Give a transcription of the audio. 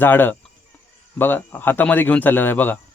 झाडं बघा, हातामध्ये घेऊन चाललेलं आहे बघा.